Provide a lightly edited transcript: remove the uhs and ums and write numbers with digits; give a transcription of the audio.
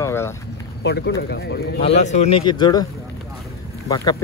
కదా. పడుకున్నా. మళ్ళా సూర్యునికి చూడు బక్క.